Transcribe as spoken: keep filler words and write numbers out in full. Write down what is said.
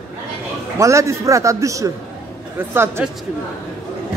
Молодец, брат, от души. Красавчик.